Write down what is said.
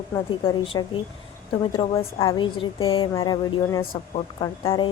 નથી કરી શકી. તો મિત્રો, બસ આવી જ રીતે મારા વિડીયોને સપોર્ટ કરતા રહેજો.